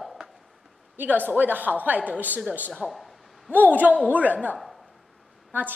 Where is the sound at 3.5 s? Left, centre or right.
Right.